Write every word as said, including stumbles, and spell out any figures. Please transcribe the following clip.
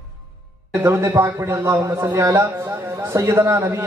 दरूद पाक पढ़े। अल्लाहुम्मा सल्ली अला सय्यदना नबी।